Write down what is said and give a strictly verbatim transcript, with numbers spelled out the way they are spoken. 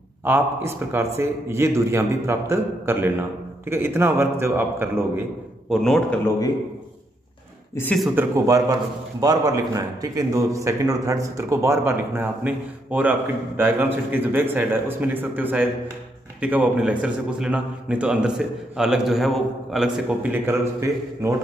आप इस प्रकार से ये दूरियां भी प्राप्त कर लेना, ठीक है। इतना वर्क जब आप कर लोगे और नोट कर लोगे, इसी सूत्र को बार बार बार बार लिखना है, ठीक है। इन दो सेकंड और थर्ड सूत्र को बार बार लिखना है आपने, और आपकी डायग्राम शीट की जो बैक साइड है उसमें लिख सकते हो शायद, ठीक है, वो अपने लेक्चर से पूछ लेना, नहीं तो अंदर से अलग जो है वो अलग से कॉपी लेकर उस पर नोट।